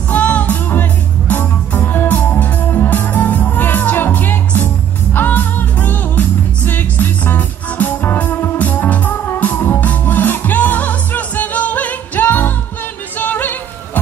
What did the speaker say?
All the way. Get your kicks on Route 66. Well, it goes through St. Louis, Joplin, Missouri.